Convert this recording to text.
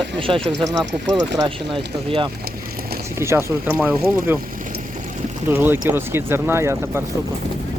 Мішечок зерна купили, краще навіть кажу, я стільки часу вже тримаю голубів. Дуже великий розхід зерна, я тепер суто.